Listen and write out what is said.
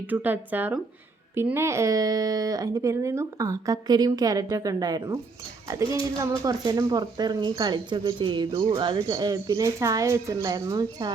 Beetroot അച്ചാറും പിന്നെ അതിന്റെ പേരെന്തായിരുന്നു, കക്കരിയും ക്യാരറ്റൊക്കെ ഉണ്ടായിരുന്നു. അത് കഴിഞ്ഞിട്ട് നമ്മൾ കുറച്ച് നേരം പുറത്തിറങ്ങി കളിച്ചൊക്കെ ചെയ്തു. അത് പിന്നെ ചായ വെച്ചിട്ടുണ്ടായിരുന്നു.